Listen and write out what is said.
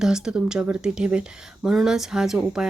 हस्त तुमच्यावरती ठेवेल. म्हणूनच हा जो उपाय.